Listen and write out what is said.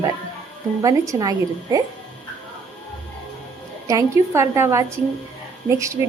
ತುಂಬಾ ಚೆನ್ನಾಗಿರುತ್ತೆ. Thank you for the watching. Next.